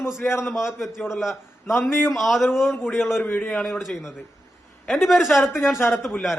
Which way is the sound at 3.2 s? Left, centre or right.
Left.